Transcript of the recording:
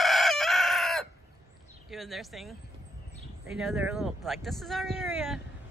Doing their thing. They know they're a little, like, this is our area.